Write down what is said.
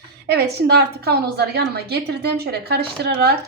Evet, şimdi artık kavanozları yanıma getirdim. Şöyle karıştırarak.